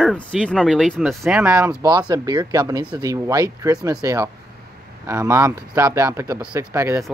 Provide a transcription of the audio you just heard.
Seasonal release from the Sam Adams Boston Beer Company. This is the White Christmas Ale. Mom stopped down and picked up a six-pack of this.